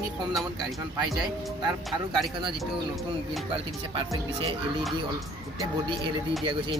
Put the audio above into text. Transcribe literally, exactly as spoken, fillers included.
কম দামত গাড়ীখন পাই যায়। তাৰ আৰু গাড়ীখনৰ যিটো নতুন বিল্ড কোৱালিটি দিছে, পাৰফেক্ট দিছে। L E D, গোটেই body L E D দিয়া গৈছে।